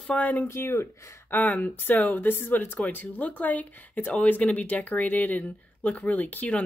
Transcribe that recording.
Fun and cute. So this is what it's going to look like. It's always going to be decorated and look really cute on